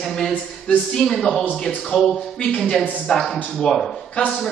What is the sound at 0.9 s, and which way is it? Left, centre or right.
Speech, centre.